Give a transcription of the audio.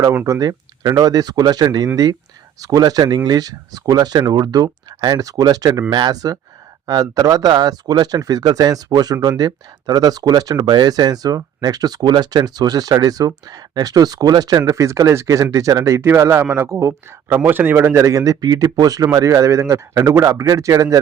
ఉంటుంది. రెండవది school assistant Hindi, school assistant English, school assistant Urdu and school assistant maths. తర్వాత school assistant physical science post ఉంటుంది. తర్వాత school assistant bio science, next school assistant social studies, next school assistant physical education teacher. అంటే ఇటీవల మనకు promotion ఇవ్వడం జరిగింది. PET పోస్టులు మరియు అదేవిధంగా రెండు కూడా అప్గ్రేడ్ చేయడం.